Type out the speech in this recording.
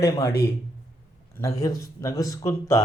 ಮಾಡಿ ನಗಿಸ್ಕೊಂತ.